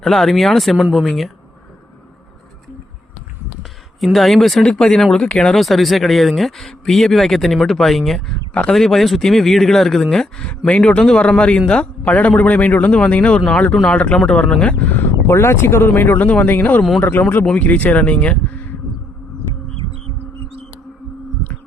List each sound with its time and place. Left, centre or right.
0.0 s speech: centre
3.6 s a sound: centre
4.6 s a man's voice: centre
5.5 s a man's voice: centre; by 15.4 s left
15.4 s speech: left